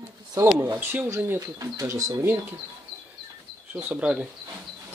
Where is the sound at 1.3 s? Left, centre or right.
Right.